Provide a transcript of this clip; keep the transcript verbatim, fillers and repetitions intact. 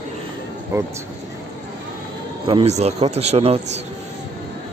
עוד את המזרקות השונות.